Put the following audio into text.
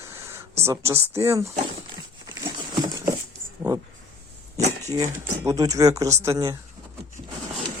Запчастин, от, які будуть використані.